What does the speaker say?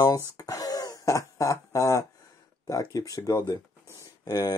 Śląsk. Takie przygody.